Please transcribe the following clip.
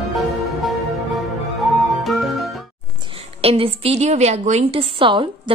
In this video, we are going to solve the